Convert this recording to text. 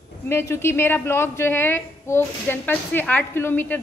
मैं चूँकि मेरा ब्लॉक जो है वो जनपद से 8 किलोमीटर।